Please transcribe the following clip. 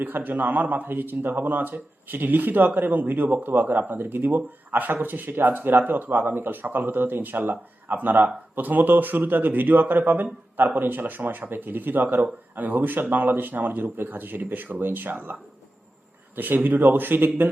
রেখার জন্য আমার মাথায় যে চিন্তা ভাবনা আছে সেটি লিখিত আকারে এবং ভিডিও বক্তব্য আকারে আপনাদেরকে দিব। আশা করছি সেটি আজকে রাতে অথবা আগামীকাল সকাল হতে হতে ইনশাল্লাহ আপনারা প্রথমত শুরুতে আগে ভিডিও আকারে পাবেন, তারপরে ইনশাল্লাহ সময় সাপেক্ষে লিখিত আকারেও আমি ভবিষ্যৎ বাংলাদেশ নিয়ে আমার যে রূপরেখা আছে সেটি পেশ করবো ইনশাআল্লাহ। তো সেই ভিডিওটি অবশ্যই দেখবেন।